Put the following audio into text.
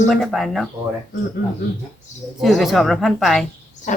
เบิดได้ปานเนาะ ซื้อกระสอบละพันปลาย